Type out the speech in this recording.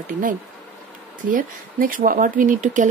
49. Clear? Next, what we need to calculate.